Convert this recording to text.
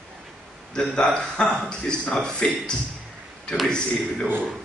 Then that heart is not fit to receive Nur.